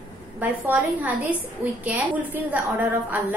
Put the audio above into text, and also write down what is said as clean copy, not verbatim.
By following Hadith, we can fulfill the order of Allah.